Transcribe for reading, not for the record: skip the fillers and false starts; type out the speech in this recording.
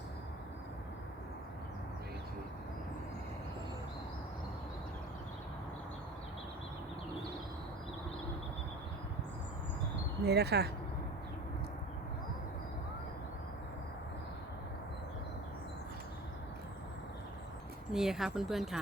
นี่นะคะ นี่ค่ะเพื่อนๆค่ะ